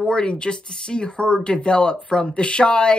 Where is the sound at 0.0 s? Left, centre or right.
Left.